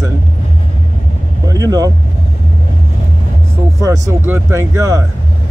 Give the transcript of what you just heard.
But you know, so far so good, thank God.